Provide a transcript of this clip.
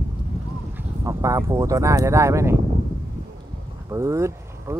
เอาปลาโผล่ตัวหน้าจะได้ไหมนี่ ปื๊ดปื